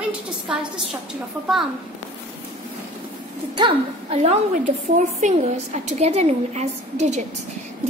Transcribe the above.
Going to discuss the structure of a palm. The thumb, along with the four fingers, are together known as digits.